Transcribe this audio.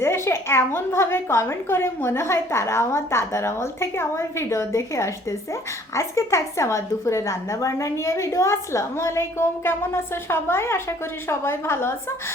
সে এমনভাবে কমেন্ট করে মনে হয় তারা আমার দাদার আমল থেকে আমার ভিডিও দেখে আসতেছে। আজকে থাকছে আমার দুপুরে রান্না বান্না নিয়ে ভিডিও। আসসালামু আলাইকুম, কেমন আছো সবাই? আশা করি সবাই ভালো আছো।